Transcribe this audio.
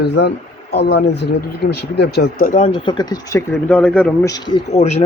Yüzden Allah'ın izniyle düzgün bir şekilde yapacağız. Daha önce soket hiçbir şekilde müdahale görmemiş ki ilk orijinal.